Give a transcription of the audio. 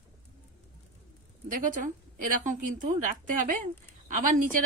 দেখেছো, এরকম কিন্তু রাখতে হবে। আবার নিচে।